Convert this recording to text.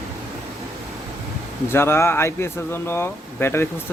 যারা আইপিএস এর জন্য ব্যাটারি খুঁজতে।